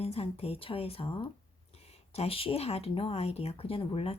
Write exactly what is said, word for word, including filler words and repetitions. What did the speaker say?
상태에 처해서. 자, she had no idea. 그녀는 몰랐.